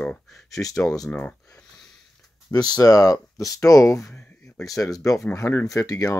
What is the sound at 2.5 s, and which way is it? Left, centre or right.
Speech, left.